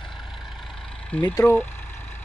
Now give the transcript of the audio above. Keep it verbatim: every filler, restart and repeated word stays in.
મિત્રો.